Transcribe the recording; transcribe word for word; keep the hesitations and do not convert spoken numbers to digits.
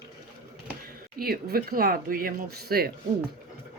І викладуємо все у